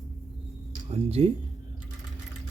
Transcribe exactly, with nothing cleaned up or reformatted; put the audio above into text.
அஞ்சு.